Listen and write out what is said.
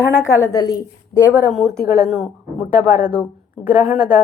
ಗ್ರಹಣ ಕಾಲದಲ್ಲಿ ದೇವರ ಮೂರ್ತಿಗಳನ್ನು ಮುಟ್ಟಬಾರದು. ಗ್ರಹಣದ.